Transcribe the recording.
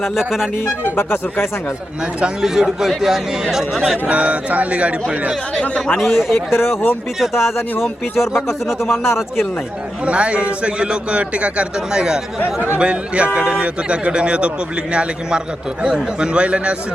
लखन आणि बकासूर, काय सांगाल? नाही, चांगली जोडी पळते आणि चांगली गाडी पडली आज. आणि एक तर होम पिच होता आज आणि होम पिचवर बकासूरनं तुम्हाला नाराज केलं नाही. नाही, सगळी लोक टीका करतात नाही का, बैल याकडे येतो, त्याकडे येतो, पब्लिकने आले की मार खातो, पण बैलाने आज.